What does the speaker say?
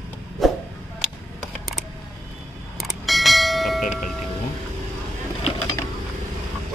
Coupler கழட்டிடுவோம்.